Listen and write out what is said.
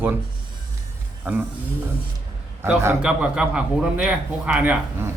คน อัน เจ้าขันกลับกับกลับ 56 นำแน่ 65 เนี่ย